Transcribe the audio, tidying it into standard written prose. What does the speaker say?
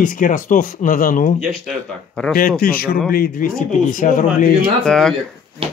Ростов-на-Дону. Я считаю так. 5000 рублей, 250 рублей. 12 век.